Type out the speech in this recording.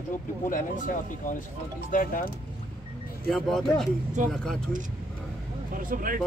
जो pre-poll alliance है आपकी कांग्रेस के साथ, is that done? यहाँ बहुत अच्छी मुलाकात हुई।